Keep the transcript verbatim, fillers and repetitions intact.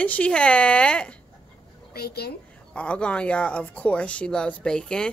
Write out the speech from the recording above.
And she had bacon. All gone, y'all. Of course, she loves bacon.